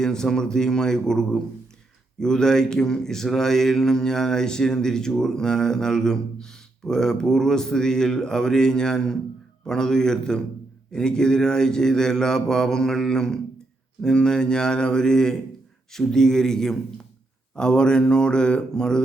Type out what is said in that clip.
സമൃദ്ധിയുമായി കൊടുക്കും. യൂദായ്ക്കും ഇസ്രായേലിനും ഞാൻ ഐശ്വര്യം തിരിച്ചു നൽകും. പൂർവ്വസ്ഥിതിയിൽ അവരെ ഞാൻ പണിതുയർത്തും. എനിക്കെതിരായി ചെയ്ത എല്ലാ പാപങ്ങളിലും നിന്ന് ഞാൻ അവരെ ശുദ്ധീകരിക്കും. അവർ എന്നോട്.